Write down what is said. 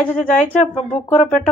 ଯାଇଛ, ଭୋକର ପେଟ।